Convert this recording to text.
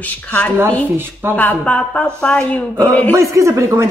Șlarfi, șparfi. Pa, pa, pa, pa, iubire. Băi, scrieți pe comentarii.